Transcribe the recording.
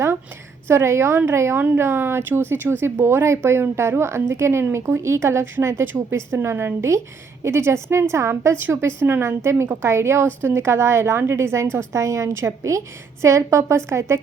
So rayon చూసి చూసి bore అయిపోయి ఉంటారు. అందుకే నేను మీకు ఈ కలెక్షన్ అయితే చూపిస్తున్నానండి. ఇది జస్ట్ నేను శాంపిల్స్ చూపిస్తున్నాను అంతే, మీకు ఒక ఐడియా వస్తుంది కదా ఎలాంటి డిజైన్స్ వస్తాయి అని చెప్పి. సేల్ పర్పస్కి అయితే.